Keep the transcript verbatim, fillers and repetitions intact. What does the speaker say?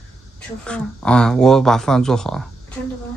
吃饭。啊，我把饭做好了。真的吗？